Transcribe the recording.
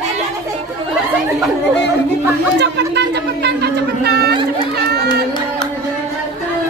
Cepetan, cepetan, cepetan, cepetan.